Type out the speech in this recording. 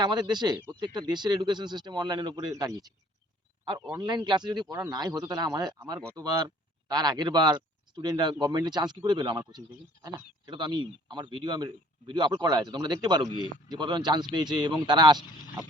আমাদের দেশে প্রত্যেকটা দেশের এডুকেশন সিস্টেম অনলাইনের উপরে দাঁড়িয়েছে। আর অনলাইন ক্লাসে যদি পড়া নাই হতো, তাহলে আমার গতবার, তার আগের বার স্টুডেন্টরা গভর্নমেন্টের চান্স কী করে পেলো আমার কোচিং থেকে, তাই না? সেটা তো আমি আমার ভিডিও আপলোড করা আছে, তোমরা দেখতে পারো গিয়ে যে কতজন চান্স পেয়েছে এবং তারা।